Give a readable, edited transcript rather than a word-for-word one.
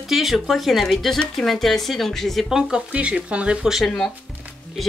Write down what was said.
Je crois qu'il y en avait deux autres qui m'intéressaient, donc je les ai pas encore pris, je les prendrai prochainement. J'ai